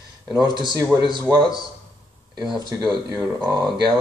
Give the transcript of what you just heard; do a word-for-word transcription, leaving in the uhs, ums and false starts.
In order to see what it was, you have to go to your uh, gallery.